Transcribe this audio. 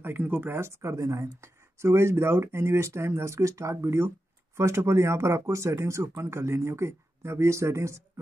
Icon को press कर देना है। So guys, without any waste time let's go start video. First of all यहाँ पर आपको सेटिंग्स ओपन कर लेनी है। ओके, यहाँ पर ये सेटिंग्स।